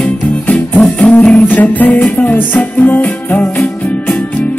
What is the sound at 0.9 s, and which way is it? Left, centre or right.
Music, left.